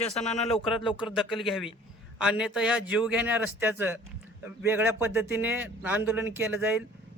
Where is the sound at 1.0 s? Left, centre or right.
Centre.